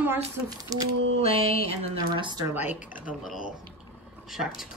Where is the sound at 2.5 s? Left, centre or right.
Right.